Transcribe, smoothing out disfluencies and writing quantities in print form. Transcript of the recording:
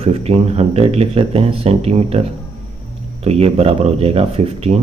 1500 लिख लेते हैं सेंटीमीटर, तो ये बराबर हो जाएगा 15।